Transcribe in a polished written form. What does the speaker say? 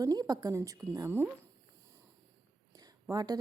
పక్కన ఉంచుకుందాము. వాటర్.